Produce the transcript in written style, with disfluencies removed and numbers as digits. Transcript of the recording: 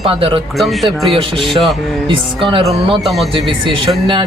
প্রভুপাদের অত্যন্ত প্রিয় শিষ্য, ইসকনের অন্যতম জিবিসি সন্ন্যাসী।